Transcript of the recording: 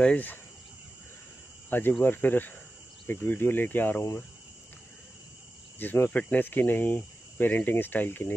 Guys, आज एक बार फिर एक वीडियो लेके आ रहा हूँ मैं, जिसमें फ़िटनेस की नहीं, पेरेंटिंग स्टाइल की नहीं।